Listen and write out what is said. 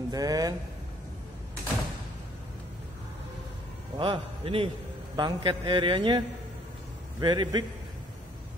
And then, wah, ini banquet areanya very big.